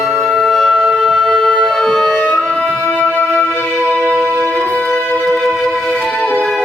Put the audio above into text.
(no speech)